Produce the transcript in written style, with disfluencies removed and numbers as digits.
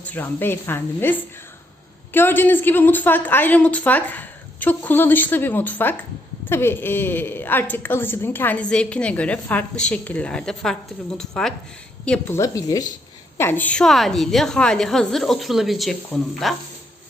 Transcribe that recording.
Oturan beyefendimiz. Gördüğünüz gibi mutfak ayrı mutfak. Çok kullanışlı bir mutfak. Tabii artık alıcının kendi zevkine göre farklı şekillerde farklı bir mutfak yapılabilir. Yani şu haliyle hali hazır oturulabilecek konumda.